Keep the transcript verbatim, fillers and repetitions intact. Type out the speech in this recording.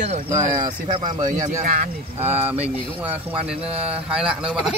Rồi, xin phép mời anh em nhé. À, mình thì cũng không ăn đến hai lạng đâu bạn ạ.